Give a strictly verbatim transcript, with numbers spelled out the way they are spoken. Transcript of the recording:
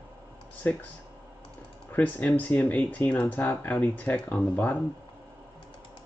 Six. Chris M C M eighteen on top, Audi Tech on the bottom.